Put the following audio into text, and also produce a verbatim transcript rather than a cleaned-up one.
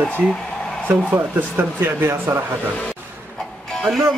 التي سوف تستمتع بها صراحة. النوع.